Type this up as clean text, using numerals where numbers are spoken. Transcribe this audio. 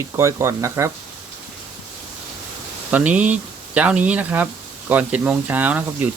บิตคอยน์ก่อนนะครับ ตอนนี้เช้านี้นะครับ ก่อน7โมงเช้านะครับอยู่